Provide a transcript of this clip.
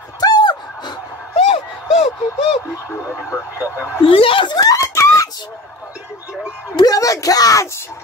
Tower! Yes, we have a catch! We have a catch!